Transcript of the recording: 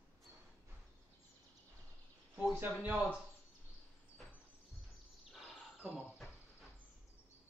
47 yards. Come on.